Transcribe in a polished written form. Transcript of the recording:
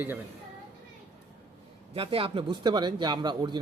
যাবেন, যাতে আপনি বুঝতে পারেন যে আমরা অরিজিনাল।